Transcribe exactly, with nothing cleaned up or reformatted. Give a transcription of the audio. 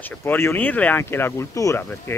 Può riunirle anche la cultura, perché